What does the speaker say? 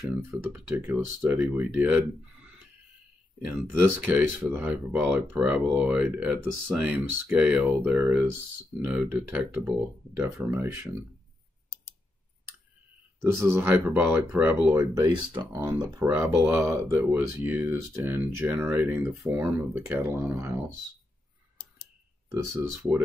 For the particular study we did. In this case, for the hyperbolic paraboloid, at the same scale, there is no detectable deformation. This is a hyperbolic paraboloid based on the parabola that was used in generating the form of the Catalano house. This is what